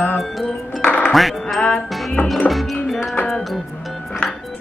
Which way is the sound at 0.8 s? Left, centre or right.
Left.